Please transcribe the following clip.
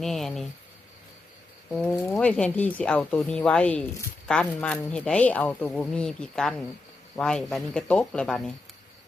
แน่นี่ โอ้ย แทนที่สิเอาตัวนี้ไว้กั้นมัน เฮ็ดได้เอาตัวบ่มีพี้กั้นไว้ บัดนี้ก็ตกแล้วบัดนี้